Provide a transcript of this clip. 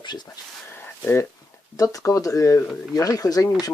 Przyznać. Dodatkowo, jeżeli zajmiemy się